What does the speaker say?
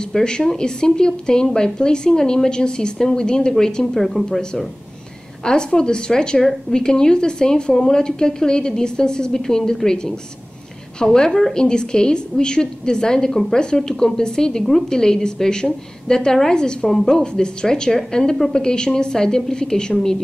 Dispersion is simply obtained by placing an imaging system within the grating pair compressor. As for the stretcher, we can use the same formula to calculate the distances between the gratings. However, in this case, we should design the compressor to compensate the group delay dispersion that arises from both the stretcher and the propagation inside the amplification medium.